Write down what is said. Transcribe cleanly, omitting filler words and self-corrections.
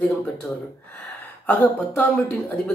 அதிகம் பெற்றவர்கள். ஆக 10ஆம் வீட்டின் அதிபதி.